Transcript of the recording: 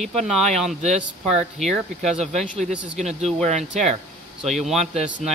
Keep an eye on this part here because eventually this is going to do wear and tear. So you want this